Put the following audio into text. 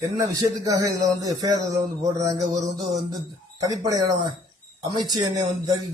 என்ன விஷயத்துக்காக இதுல வந்து எஃப்ஐஆர் இதுல வந்து போடுறாங்க? ஒரு வந்து வந்து தனிப்படை அமைச்சு என்னை வந்து.